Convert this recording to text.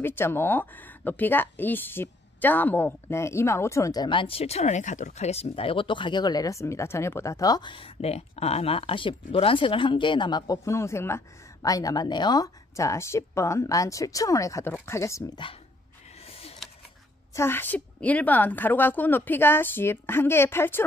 12.5, 높이가 20.5. 네, 25,000원짜리 17,000원에 가도록 하겠습니다. 이것도 가격을 내렸습니다. 전에보다 더. 네, 아마 아쉽 노란색은 한 개 남았고 분홍색만 많이 남았네요. 자, 10번 17,000원에 가도록 하겠습니다. 자, 11번 가로가 9, 높이가 10, 한 개에 8,000원.